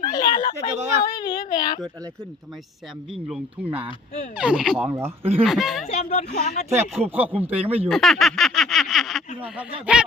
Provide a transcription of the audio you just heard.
แล้วไปเหี่ยวอีหลีแหม่ เกิดอะไรขึ้นทำไมแซมวิ่งลงทุ่งนาโดนของเหรอ แซมโดนของกัน แทบควบคุมตัวเองไม่อยู่พี่น้องครับ แทบ